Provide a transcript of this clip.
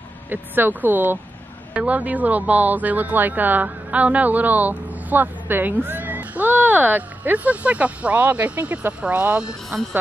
It's so cool. I love these little balls. They look like, I don't know, little fluff things. Look, this looks like a frog. I think it's a frog. I'm sorry.